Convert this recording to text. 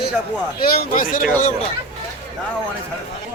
25 টাকা পোয়া।